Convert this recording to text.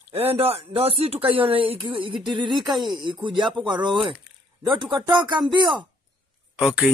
Ndo si tukaiona ikitiririka ikuja hapo kwa roho. Ndo tukatoka mbio. Okay.